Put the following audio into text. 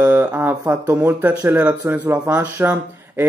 Ha fatto molte accelerazioni sulla fascia.